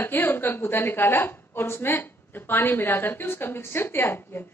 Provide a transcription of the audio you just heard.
के उनका गूदा निकाला और उसमें पानी मिला करके उसका मिक्सचर तैयार किया।